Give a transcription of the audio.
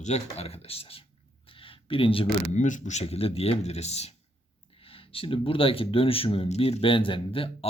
Olacak arkadaşlar. Birinci bölümümüz bu şekilde diyebiliriz. Şimdi buradaki dönüşümün bir benzerini de